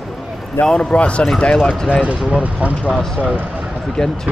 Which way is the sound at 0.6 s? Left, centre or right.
Centre.